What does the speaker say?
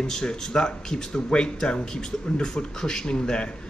Insert, so that keeps the weight down, keeps the underfoot cushioning there.